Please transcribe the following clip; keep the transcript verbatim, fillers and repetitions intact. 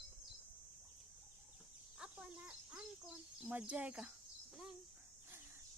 आपण आणि कोण? मज्जा आहे का? मग.